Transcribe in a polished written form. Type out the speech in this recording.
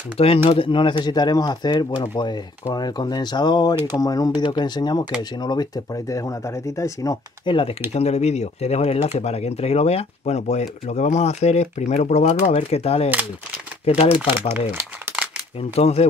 Entonces no necesitaremos hacer, bueno, pues con el condensador y como en un vídeo que enseñamos, que si no lo viste por ahí te dejo una tarjetita y si no, en la descripción del vídeo te dejo el enlace para que entres y lo veas. Bueno, pues lo que vamos a hacer es primero probarlo a ver qué tal el parpadeo. Entonces,